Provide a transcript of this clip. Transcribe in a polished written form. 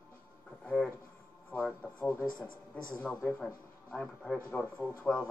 Prepared for the full distance. This is no different. I am prepared to go the full 12.